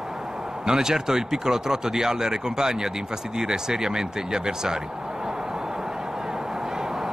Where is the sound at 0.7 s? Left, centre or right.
Centre.